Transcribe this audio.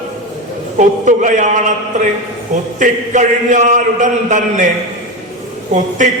കൊത്തുകയാണത്രേ. കൊത്തിക്കഴിഞ്ഞാലുടൻ തന്നെ കൊത്തി.